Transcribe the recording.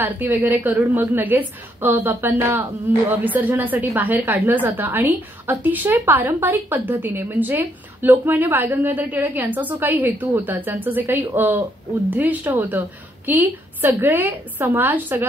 आरती वगैरे करून मग लगेच बाप्पांना विसर्जनासाठी बाहेर काढलं जातं. आणि अतिशय पारंपरिक पद्धतीने, म्हणजे लोकमान्य बाळ गंगाधर टिळक यांचा जो काही हेतू होता, त्यांचं जे काही उद्दिष्ट होतं की सगळे समाज, सगळा